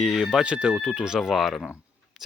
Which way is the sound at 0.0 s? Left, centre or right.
Centre.